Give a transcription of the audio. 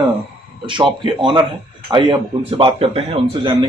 Shop के honour हैं। आइए अब उनसे बात करते हैं, उनसे जानने।